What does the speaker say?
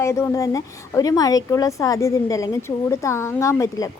ആയതുകൊണ്ട് തന്നെ ഒരു മഴയ്ക്കുള്ള സാധ്യതയുണ്ട്, അല്ലെങ്കിൽ ചൂട് താങ്ങാൻ പറ്റില്ല.